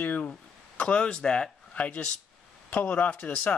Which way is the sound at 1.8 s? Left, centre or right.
Left.